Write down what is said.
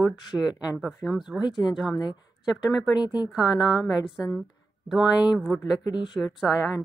Wood, shade and perfumes, वही चीज़ें जो हमने चैप्टर में पढ़ी थी, खाना, मेडिसिन, दवाएँ, वुड लकड़ी, शेड साया एंड।